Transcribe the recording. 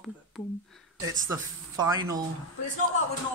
Boom. It's the final. But it's not what I would.